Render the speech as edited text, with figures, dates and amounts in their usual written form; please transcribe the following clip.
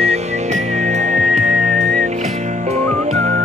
(no speech)